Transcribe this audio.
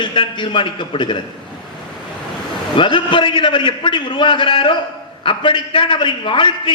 தான் தீர்மானிக்கப்படுகிறது. வகுப்பறையில் அவர் எப்படி உருவாகிறாரோ அப்படித்தான் அவரின் வாழ்க்கை.